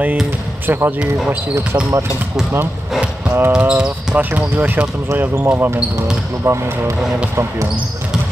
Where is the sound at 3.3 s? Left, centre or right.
Right.